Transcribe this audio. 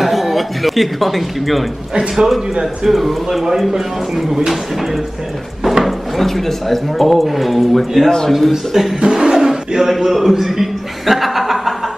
Keep going, keep going. I told you that too. Like, why are you putting on some weird skinny ass pants? You went through the size more? Oh, with these shoes. Yeah, like Lil Uzi.